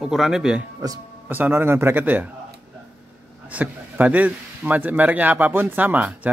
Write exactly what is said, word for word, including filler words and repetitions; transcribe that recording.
Ukurannya piye? Wis wis ana dengan bracket ya? Berarti mereknya apapun sama.